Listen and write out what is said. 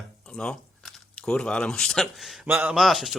No. Kurwa, ale masz ten. Masz jeszcze.